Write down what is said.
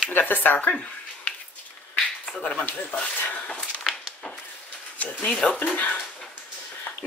We got this sour cream. Still got a bunch of it left. Does it need open?